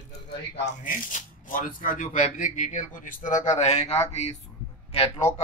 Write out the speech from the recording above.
का ही काम है। और इसका जो फैब्रिक डिटेल कुछ इस तरह का रहेगा कि इस कैटलॉग का।